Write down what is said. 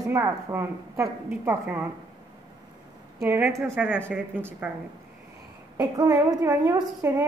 Smartphone di Pokémon, che ovviamente non sarà la serie principale. E come ultima news ce n'è.